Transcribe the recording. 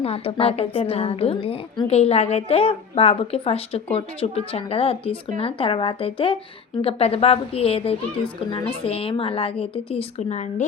నాకైతే రాదు. ఇంకా ఇలాగైతే బాబుకి ఫస్ట్ కోట్ చూపించాను కదా, అది తీసుకున్నాను. తర్వాత అయితే ఇంకా పెద్ద బాబుకి ఏదైతే తీసుకున్నానో సేమ్ అలాగైతే తీసుకున్నాను అండి.